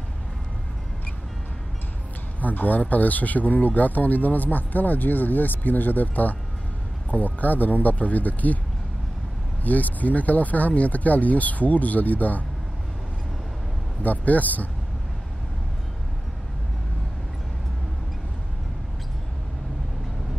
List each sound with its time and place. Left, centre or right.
2.4 s speech: left
9.6 s speech: left
14.0 s speech: left